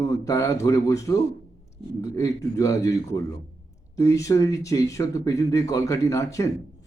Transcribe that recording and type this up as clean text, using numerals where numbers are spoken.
তারা ধরে বসলো, একটু জোরাজুরি করলো। তো ঈশ্বরের ইচ্ছে, ঈশ্বর তো পেছন থেকে কলকাঠি নাড়ছেন।